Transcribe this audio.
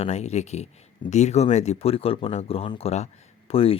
রেখে দীর্ঘমেয়াদী পরিকল্পনা গ্রহণ করা প্রয়োজন।